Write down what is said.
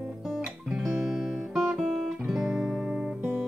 (no speech)